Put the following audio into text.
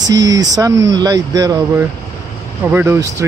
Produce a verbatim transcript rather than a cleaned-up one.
See sunlight there over over those trees.